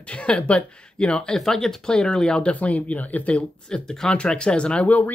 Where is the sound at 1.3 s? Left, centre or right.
Centre.